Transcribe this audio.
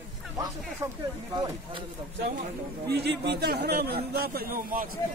BJP ta hara ma da pa yo mask.